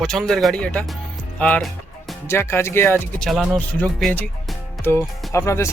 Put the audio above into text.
পছন্দের গাড়ি এটা। আর যাক, আজকে চালানোর সুযোগ পেয়েছি, তো আপনাদের।